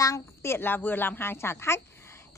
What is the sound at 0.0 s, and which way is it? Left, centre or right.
A woman's voice, centre.